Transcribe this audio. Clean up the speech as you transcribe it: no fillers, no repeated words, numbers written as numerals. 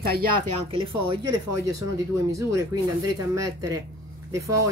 Tagliate anche le foglie, le foglie sono di due misure, quindi andrete a mettere le foglie.